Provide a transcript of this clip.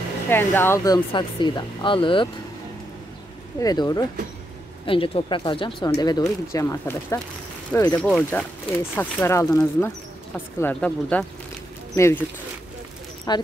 Kendi aldığım saksıyı da alıp eve doğru, önce toprak alacağım, sonra da eve doğru gideceğim arkadaşlar. Böyle bolca saksılar aldınız mı askılar da burada mevcut.